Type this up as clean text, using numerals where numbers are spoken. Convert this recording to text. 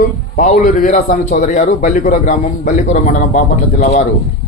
పావులూరి వీరాస్వామి చౌదరి గారు, బల్లికురవ గ్రామం, బల్లికురవ మండలం, బాపట్ల జిల్లా వారు.